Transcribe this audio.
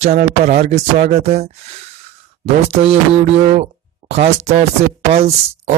Channel पर हार्दिक स्वागत है। दोस्तों, ये वीडियो खास तौर से पल्स।